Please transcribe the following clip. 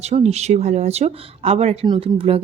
নিশ্চয়ই ভালো আছো। আবার একটা নতুন ব্লগে।